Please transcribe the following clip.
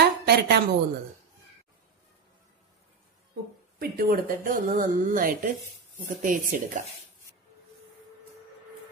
പുരട്ടാൻ പോകുന്നത്. ഉപ്പിട്ട് കൊടുത്തിട്ട് ഒന്ന് നന്നായിട്ട് നമുക്ക് തേച്ചെടുക്കാം.